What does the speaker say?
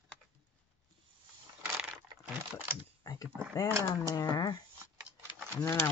I could put that on there. And then I